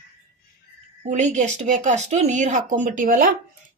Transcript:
ಹುಳಿಗೆ ಎಷ್ಟು ಬೇಕೋ ಅಷ್ಟು ನೀರು ಹಾಕ್ಕೊಂಬಿಟ್ಟಿವಲ್ಲ.